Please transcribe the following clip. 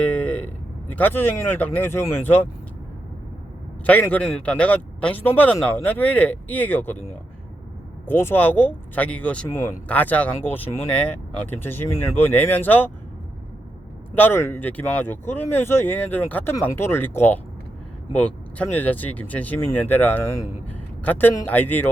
가짜 증인을 딱 내세우면서 자기는 그랬다. 내가 당신 돈 받았나? 나 왜 이래? 이 얘기였거든요. 고소하고 자기 그 신문 가짜 광고 신문에 김천시민일보 내면서 나를 이제 기망하죠. 그러면서 얘네들은 같은 망토를 입고 뭐 참여자치 김천시민연대라는 같은 아이디로.